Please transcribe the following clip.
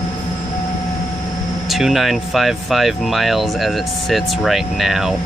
2955 miles as it sits right now.